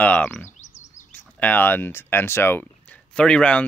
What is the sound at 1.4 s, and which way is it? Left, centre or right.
Speech, left.